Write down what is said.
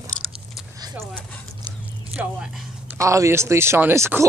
Show it. Show it. Obviously, Sean is cool.